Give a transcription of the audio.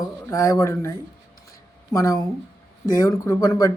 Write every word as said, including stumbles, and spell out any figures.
రాయబడి ఉన్నాయి. మనం దేవుని కృపను బట్టి.